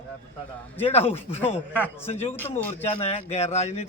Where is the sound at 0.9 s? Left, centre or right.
Left.